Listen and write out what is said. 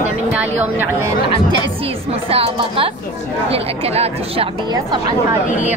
منا اليوم نعلن عن تأسيس مسابقة للأكلات الشعبية. طبعا هذه اللي.